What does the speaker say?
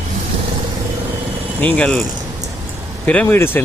நீங்கள் பிரமிடு.